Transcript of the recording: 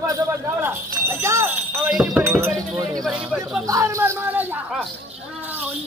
இப்ப பாரு மகாராஜா.